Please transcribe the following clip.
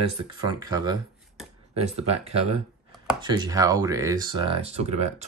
There's the front cover. There's the back cover. Shows you how old it is. It's talking about